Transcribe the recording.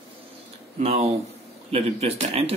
Now let me press the enter.